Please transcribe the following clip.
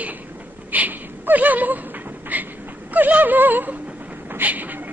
Kulamu, kulamu.